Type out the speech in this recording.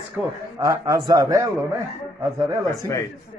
Azzarello, né? Azzarello, assim. Perfeito.